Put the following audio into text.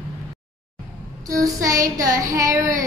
To save the heroine.